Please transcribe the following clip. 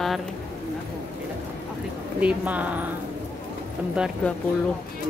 5 lembar 20.